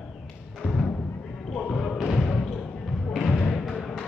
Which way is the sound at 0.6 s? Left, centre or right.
Centre.